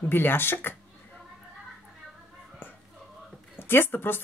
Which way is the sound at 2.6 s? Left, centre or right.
Left.